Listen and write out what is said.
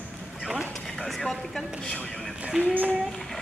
Apa? Diskotik kan? Iya.